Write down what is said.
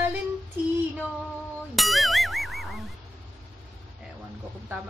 Valentino! Yeah! Ewan ko kung tama.